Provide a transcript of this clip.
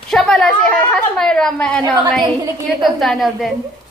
Siya pala si Hashmaira, may YouTube channel din.